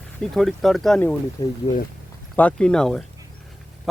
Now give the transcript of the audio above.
એ થોડીક તડકાની ઓલી થઈ ગઈ હોય, પાકી ના હોય.